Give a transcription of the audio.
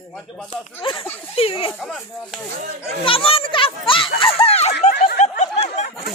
Come on, come.